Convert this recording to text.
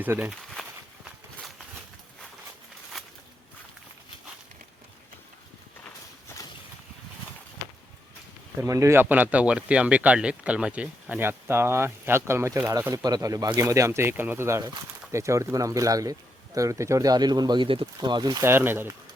दिसत आहे. तर मंडळी, आपण आता वरती आंबे काढलेत कलमाचे आणि आत्ता ह्या कलमाच्या झाडाखाली परत आलो. बागेमध्ये आमचं हे कलमाचं झाड आहे, त्याच्यावरती पण आंबे लागले. तर त्याच्यावरती आलेले पण बघितले तर अजून तयार नाही झाले.